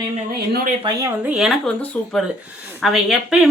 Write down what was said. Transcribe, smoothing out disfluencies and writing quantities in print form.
என்னுடைய பையன் வந்து எனக்கு வந்து சூப்பர். அவன் எப்பயுமே.